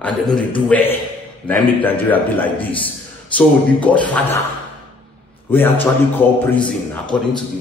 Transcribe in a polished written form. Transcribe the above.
And they know they do well. Now make Nigeria be like this. So the Godfather, we actually call prison, according to the